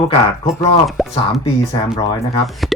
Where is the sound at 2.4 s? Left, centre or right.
Centre.